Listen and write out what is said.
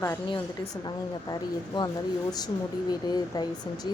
பரணி வந்துட்டு சொல்கிறாங்க, இங்கே பாரு, எதுவாக இருந்தாலும் யோசிச்சு முடிவெடு, தயவு செஞ்சு.